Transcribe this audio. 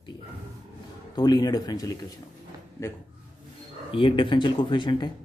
है, तो linear differential equation होगी। देखो ये एक डिफरेंशियल कोफिशिएंट है।